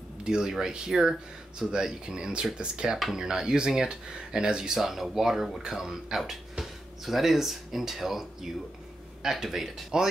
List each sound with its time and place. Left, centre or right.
0.2 s speech: centre